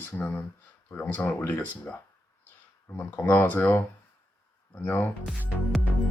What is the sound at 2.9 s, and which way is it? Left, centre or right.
Speech, left.